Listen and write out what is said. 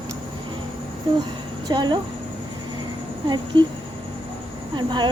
তো চলো আর কি, আর ভালো।